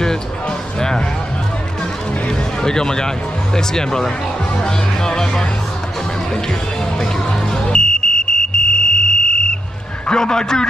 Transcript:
Yeah. There you go, my guy. Thanks again, brother. Hey, man, thank you. Thank you. Yo, my dude.